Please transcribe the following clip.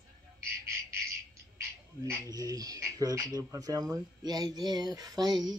You like the Newport family? Yeah, they're fun.